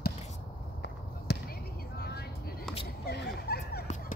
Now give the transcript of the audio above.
Maybe he's not too good at it.